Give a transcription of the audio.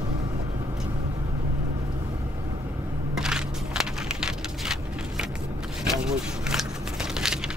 А вось.